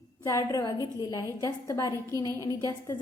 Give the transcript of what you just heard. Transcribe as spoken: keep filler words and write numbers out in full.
जाड रवा घेतलेला आहे, जास्त बारीकही नाही आणि जास्त.